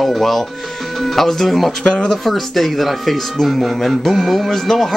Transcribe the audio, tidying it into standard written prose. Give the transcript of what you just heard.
Oh well, I was doing much better the first day that I faced Boom Boom, and Boom Boom is no